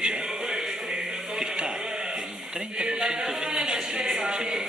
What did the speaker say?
Que está en un 30% lleno, un 70%.